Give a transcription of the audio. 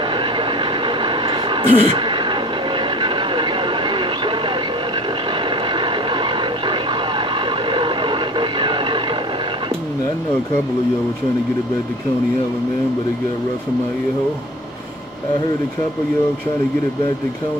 I know a couple of y'all were trying to get it back to Coney Island, man, but it got rough in my ear hole. I heard a couple of y'all trying to get it back to Coney.